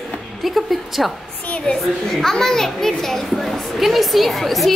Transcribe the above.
Take a picture. See this. Amma, let me tell first. Can we see?